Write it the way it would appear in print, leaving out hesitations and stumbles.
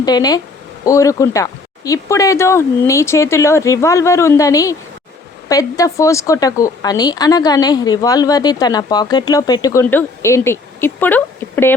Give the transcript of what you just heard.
ఉంటేనే ఊరుకుంటా. ఇప్పుడేదో నీ చేతిలో రివాల్వర్ ఉందని పెద్ద ఫోజ్ కొట్టకు అని అనగానే రివాల్వర్ని తన పాకెట్లో పెట్టుకుంటూ, ఏంటి ఇప్పుడు?